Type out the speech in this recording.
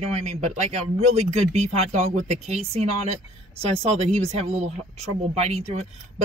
You know what I mean? But like a really good beef hot dog with the casing on it. So I saw that he was having a little trouble biting through it. But